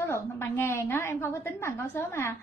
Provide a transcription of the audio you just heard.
Lượng bằng ngàn á, em không có tính bằng con số mà.